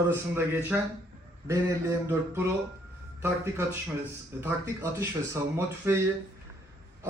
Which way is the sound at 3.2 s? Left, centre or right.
Centre.